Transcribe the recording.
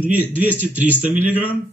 200-300 мг.